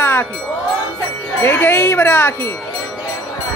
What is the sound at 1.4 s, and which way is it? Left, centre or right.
Speech, left.